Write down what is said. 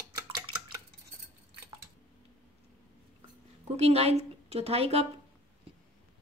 Cooking oil चौथाई cup.